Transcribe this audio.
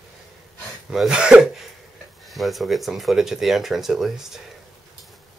Might as well get some footage at the entrance at least.